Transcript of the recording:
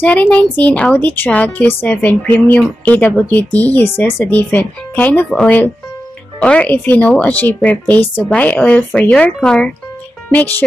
2019 Audi Truck Q7 Premium AWD uses a different kind of oil, or if you know a cheaper place to buy oil for your car, make sure